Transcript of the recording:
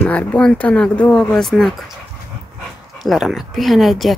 Már bontanak, dolgoznak. Lara meg pihen egyet.